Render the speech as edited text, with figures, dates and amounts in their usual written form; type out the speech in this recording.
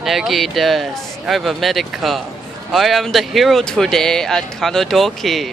Negi desu. I'm a medica. I am the hero today at Kanadoki.